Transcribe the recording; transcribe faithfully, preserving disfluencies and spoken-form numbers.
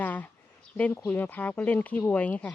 เล่นขุยมะพร้าวก็เล่นขี้วัวอย่างนี้ค่ะ